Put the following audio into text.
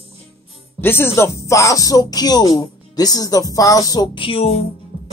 This is the Fossil Q. This is the Fossil Q.